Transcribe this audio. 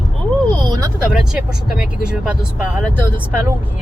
Uuu, no to dobra, dzisiaj poszukam jakiegoś wypadu spa, ale do spelunki.